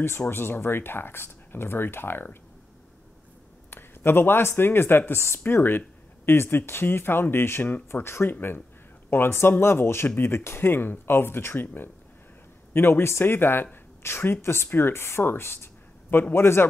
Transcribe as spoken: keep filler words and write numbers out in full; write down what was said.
Resources are very taxed and they're very tired. Now, the last thing is that the spirit is the key foundation for treatment, or on some level should be the king of the treatment. You know, we say that treat the spirit first, but what does that